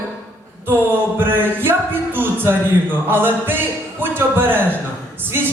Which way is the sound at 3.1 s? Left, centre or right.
Right.